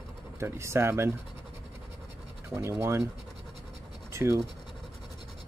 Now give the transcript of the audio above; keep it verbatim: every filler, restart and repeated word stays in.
thirty-seven, twenty-one, two,